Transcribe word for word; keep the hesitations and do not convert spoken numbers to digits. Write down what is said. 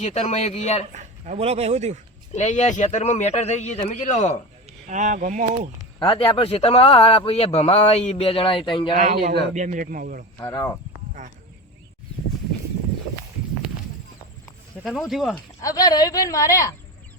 ખેતરમાં એક યાર. હા, બોલો ભાઈ, શું થયું? એટલે યાર, ખેતરમાં મેટર થઈ ગઈ. તમે કેટલો હો? હા, ગામમાં હોઉં. હા, તે આપણે ખેતરમાં આવો. હાલ આપણે યાર ભમા ઈ બે જણા, ઈ ત્રણ જણા આઈ હા, આવો, આવો, બે મિનિટમાં આવો. હા, રાવો. હા, ખેતરમાં શું થયું? આપડા રવિભાઈ માર્યા.